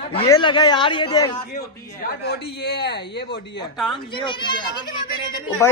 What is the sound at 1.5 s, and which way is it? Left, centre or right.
Speech, left.